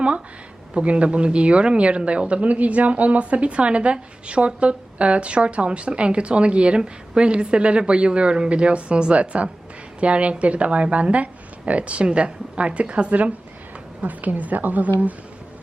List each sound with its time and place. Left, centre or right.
0.8 s a woman's voice: right
11.1 s a woman's voice: right